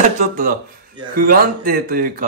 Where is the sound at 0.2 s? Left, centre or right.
Right.